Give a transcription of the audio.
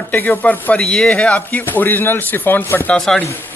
पट्टे के ऊपर, पर ये है आपकी ओरिजिनल शिफॉन पट्टा साड़ी।